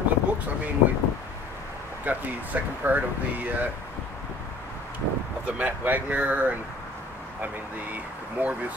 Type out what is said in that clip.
Of books, I mean, we got the second part of the Matt Wagner, and I mean the Morbius.